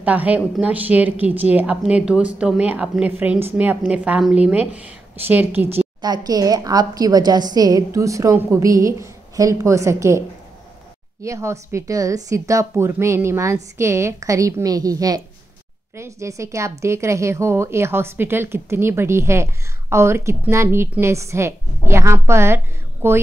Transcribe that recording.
है उतना शेयर कीजिए अपने दोस्तों में, अपने फ्रेंड्स में, अपने फैमिली में शेयर कीजिए, ताकि आपकी वजह से दूसरों को भी हेल्प हो सके। ये हॉस्पिटल सिद्धापुर में निमांस के करीब में ही है। फ्रेंड्स, जैसे कि आप देख रहे हो ये हॉस्पिटल कितनी बड़ी है और कितना नीटनेस है। यहाँ पर कोई।